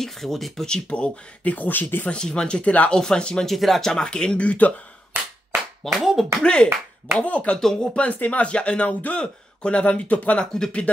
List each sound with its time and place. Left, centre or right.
0.0 s speech: centre
0.7 s a man's voice: centre; by 2.0 s left
2.0 s a man's voice: centre
3.4 s speech: centre; by 4.7 s left
5.9 s speech: centre
6.4 s a man's voice: centre
7.5 s speech: centre
8.0 s a man's voice: left